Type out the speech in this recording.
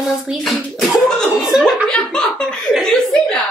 Squeezy. Did you see that?